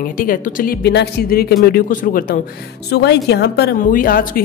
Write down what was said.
ठीक है। तो चलिए बिना किसी देरी के वीडियो को शुरू करता हूँ। सो गाइस यहाँ पर मूवी आज की।